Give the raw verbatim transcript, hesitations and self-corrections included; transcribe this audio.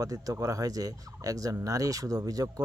পক্ষপাতিত্ব করা হয় যে একজন নারী শুধু অভিযোগ।